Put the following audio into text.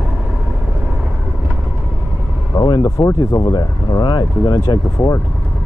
Oh, and the fort is over there. All right, we're gonna check the fort.